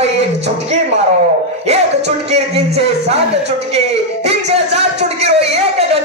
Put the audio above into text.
एक चुटकी मारो, एक चुटकी 360 चुटकी, 360 चुटकीरो 1 घंटा।